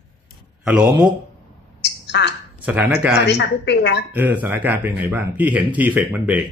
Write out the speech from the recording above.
ฮัลโหลมุก ค่ะ สถานการณ์ สวัสดีค่ะพี่เปีย เออสถานการณ์เป็นไงบ้าง พี่เห็น TFEX มันเบรก